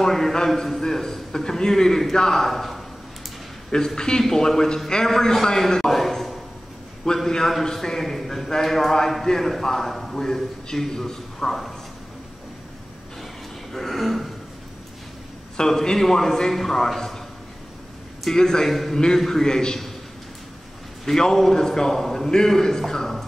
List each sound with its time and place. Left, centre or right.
0.0 s a man's voice: centre
3.7 s a man's voice: centre
13.2 s a sound: centre
15.5 s a man's voice: centre
18.3 s a man's voice: centre
21.0 s a man's voice: centre